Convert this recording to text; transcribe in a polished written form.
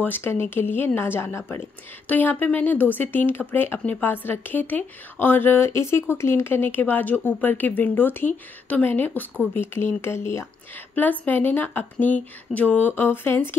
Wash करने के लिए ना जाना पड़े। तो यहाँ पे मैंने 2 से 3 कपड़े अपने पास रखे थे और इसी को क्लीन करने के बाद जो ऊपर की विंडो थी तो मैंने उसको भी क्लीन कर लिया। प्लस मैंने ना अपनी जो फैंस की